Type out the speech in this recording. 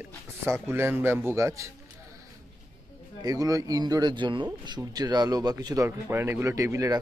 Succulent bamboo গাছ, এগুলো ইনডোরের জন্য, সূর্যের আলো বা কিছু দরকার পড়ে না, এগুলো টেবিলে।